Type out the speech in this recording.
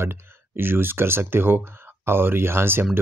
Use कर सकते हो। और यहाँ से हम।